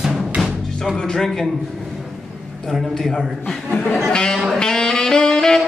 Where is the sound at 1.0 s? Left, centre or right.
Centre.